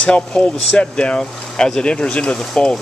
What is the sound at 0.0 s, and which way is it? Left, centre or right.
Speech, left.